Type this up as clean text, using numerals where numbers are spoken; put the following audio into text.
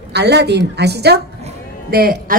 알라딘 아시죠? 네.